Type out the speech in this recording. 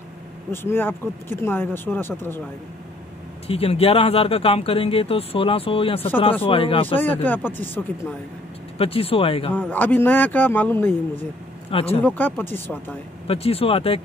उसमें आपको कितना आएगा? 1600-1700 आएगा। ठीक है ना, 11,000 का काम करेंगे तो 1600 या 1700 आएगा आपका। या क्या 2500 कितना आएगा? 2500 आएगा। हाँ, अभी नया का मालूम नहीं है मुझे। अच्छा, हम लोग का 2500 आता है। 2500 आता है।